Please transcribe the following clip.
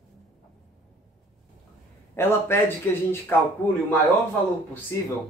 Ela pede que a gente calcule o maior valor possível